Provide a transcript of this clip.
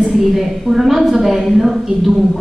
Scrive: un romanzo bello e dunque